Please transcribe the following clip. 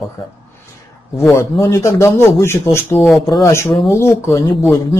Вот. Но не так давно вычитал, что проращиваемый лук не будет гнить.